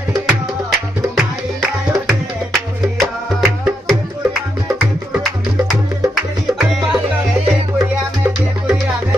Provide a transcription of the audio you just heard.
घुमाई लायो जयपुरिया। जयपुरिया में।